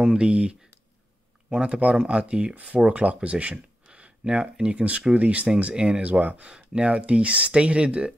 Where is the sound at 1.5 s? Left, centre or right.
Right.